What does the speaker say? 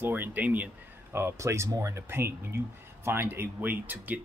Floor, and Damian plays more in the paint. When you find a way to get